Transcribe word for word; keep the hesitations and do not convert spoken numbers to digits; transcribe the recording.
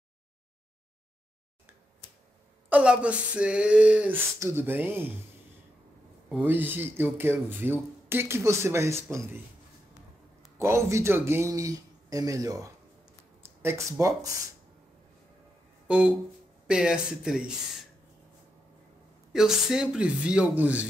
Olá vocês, tudo bem? Hoje eu quero ver o que que você vai responder. Qual videogame é melhor? Xbox ou P S três? Eu sempre vi alguns